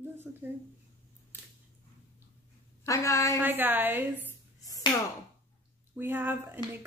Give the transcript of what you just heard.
That's okay. Hi guys. Hi guys. So we have an